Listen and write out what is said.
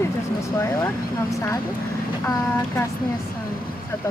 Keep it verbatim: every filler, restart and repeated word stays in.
Gde sam osvojila u Novom Sadu, a kasnije sam sad.